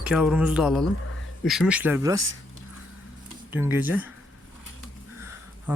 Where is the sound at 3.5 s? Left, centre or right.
Centre.